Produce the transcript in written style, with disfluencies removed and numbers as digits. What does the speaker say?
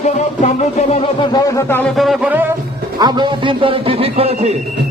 কামরুজ্জামান রতন সাহেবের সাথে আলোচনা করে আমরা এই দিন তারিখটি ঠিক করেছি।